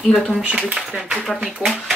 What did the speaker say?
Ile to musi być w tym piekarniku.